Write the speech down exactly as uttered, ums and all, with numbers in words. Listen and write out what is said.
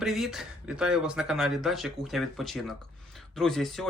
Привіт! Вітаю вас на каналі Дача Кухня Відпочинок. Друзі, сьогодні